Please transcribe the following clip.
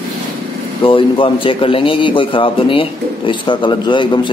तो इनको हम चेक कर लेंगे कि कोई ख़राब तो नहीं है। तो इसका क्लच जो है एकदम से।